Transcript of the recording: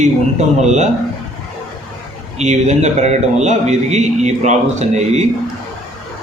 ఉండటం వల్ల, ఈ విధంగా పెరగటం వల్ల వీరికి ఈ ప్రాబ్లమ్స్ అనేవి.